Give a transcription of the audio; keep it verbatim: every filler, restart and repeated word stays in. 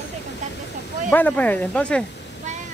Bueno, pues entonces.